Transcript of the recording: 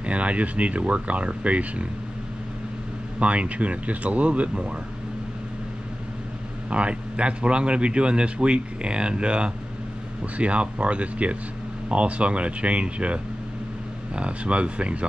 And I just need to work on her face and fine tune it just a little bit more. All right, that's what I'm going to be doing this week, and we'll see how far this gets. Also, I'm going to change some other things.